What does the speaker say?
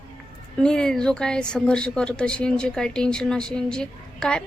मी जो काय संघर्ष करत असेन, जे काय टेन्शन असेन, जे काय.